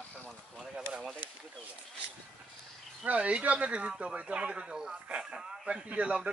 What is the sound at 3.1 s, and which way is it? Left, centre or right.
Speech, right.